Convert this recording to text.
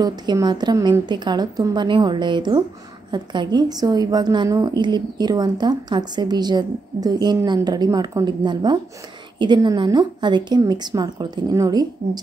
ಗ್ರೋತ್ಗೆ ಮಾತ್ರ ಮೆಂತ್ಯ ಕಾಳು ತುಂಬಾ ಒಳ್ಳೆಯದು. ಅದಕ್ಕಾಗಿ ಸೊ ಇವಾಗ ನಾನು ಇಲ್ಲಿ ಇರುವಂಥ ಅಗಸೆ ಬೀಜದ್ದು ಏನು ನಾನು ರೆಡಿ ಮಾಡ್ಕೊಂಡಿದ್ನಲ್ವ, ಇದನ್ನು ನಾನು ಅದಕ್ಕೆ ಮಿಕ್ಸ್ ಮಾಡ್ಕೊಳ್ತೀನಿ. ನೋಡಿ.